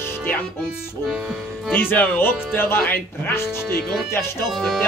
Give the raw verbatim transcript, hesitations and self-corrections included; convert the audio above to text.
Stern und Sonn. Dieser Rock, der war ein Prachtstück und der Stoff, der